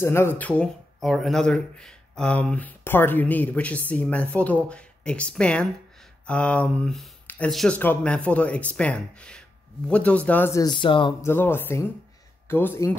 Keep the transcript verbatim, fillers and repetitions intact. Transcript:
Another tool or another um, part you need, which is the Manfrotto Xpand. Um, it's just called Manfrotto Xpand. What those does is uh, the little thing goes into